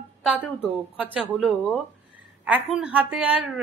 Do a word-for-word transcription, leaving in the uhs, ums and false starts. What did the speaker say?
তাতেও তো খরচা হলো। এখন হাতে আর।